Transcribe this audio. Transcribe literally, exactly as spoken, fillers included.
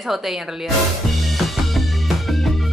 Esa botella en realidad.